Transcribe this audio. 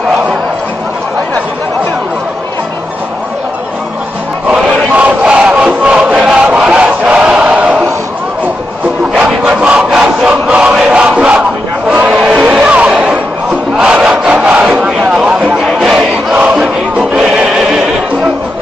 Con el ritmo sabroso de la guaracha, que a mi cuerpo cachondo le da placer. Arranca calentito el meneíto de mi culé.